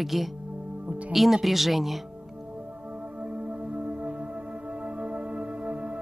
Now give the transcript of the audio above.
И напряжения.